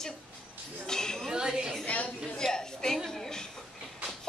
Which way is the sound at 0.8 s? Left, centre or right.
Centre.